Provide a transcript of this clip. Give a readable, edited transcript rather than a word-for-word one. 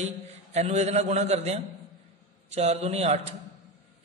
ایہنوں ایہدے نال گنا کردے ہاں، 4 دونی 8۔